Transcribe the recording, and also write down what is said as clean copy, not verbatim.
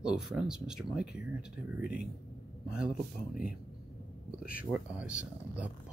Hello friends, Mr. Mike here, and today we're reading My Little Pony with a short I sound, The